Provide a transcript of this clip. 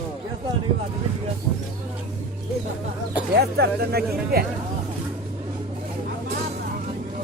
না কিনবে।